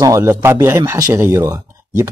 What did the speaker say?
الطبيعي ما حاش يغيروه.